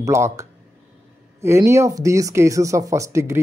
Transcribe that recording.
Block. Any of these cases of first degree